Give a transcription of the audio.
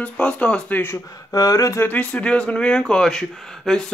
Jums pastāstīšu. Redziet, viss ir diezgan vienkārši. Es